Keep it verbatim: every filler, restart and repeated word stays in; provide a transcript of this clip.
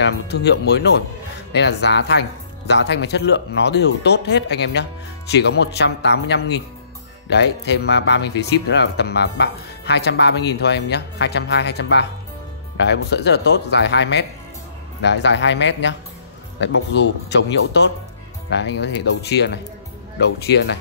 Là một thương hiệu mới nổi nên là giá thành, giá thành và chất lượng nó đều tốt hết anh em nhé. Chỉ có một trăm tám mươi lăm nghìn. Đấy, thêm ba mươi phí ship nữa là tầm hai trăm ba mươi nghìn thôi em nhé, hai trăm hai mươi, hai trăm ba mươi. Đấy, một sợi rất là tốt, dài hai mét. Đấy, dài hai mét nhá. Đấy, bọc dù chống nhiễu tốt. Đấy, anh có thể đầu chia này, đầu chia này.